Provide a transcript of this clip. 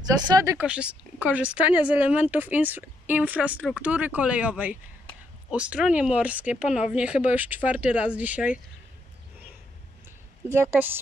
Zasady korzystania z elementów infrastruktury kolejowej. Ustronie Morskie, ponownie, chyba już czwarty raz dzisiaj. Zakaz.